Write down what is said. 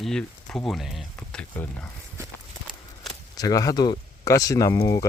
이 부분에 붙어 있거든요. 제가 하도 가시나무가